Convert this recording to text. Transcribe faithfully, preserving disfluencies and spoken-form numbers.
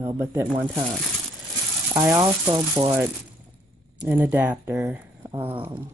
But that one time. I also bought an adapter um,